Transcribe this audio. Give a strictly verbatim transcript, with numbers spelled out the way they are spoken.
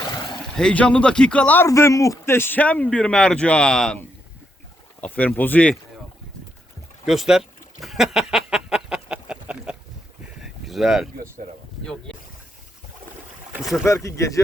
Heyecanlı dakikalar ve muhteşem bir mercan. Aferin Pozi. Göster. Güzel. Göster ama. Yok. Bu seferki gece.